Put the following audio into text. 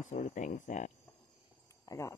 Sort of things that I got.